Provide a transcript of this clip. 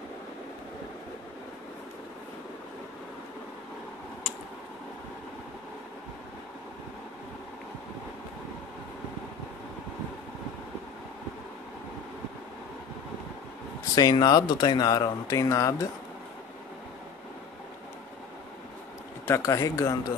Sem nada, Tainara, ó, não tem nada. E tá carregando.